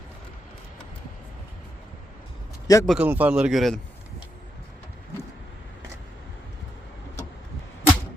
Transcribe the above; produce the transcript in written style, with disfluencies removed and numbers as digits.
Yak bakalım farları görelim.